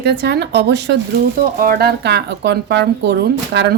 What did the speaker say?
নিতে চান অবশ্য দ্রুত অর্ডার কনফার্ম করুন, কারণ